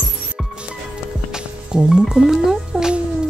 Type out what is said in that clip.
ゴムゴムの。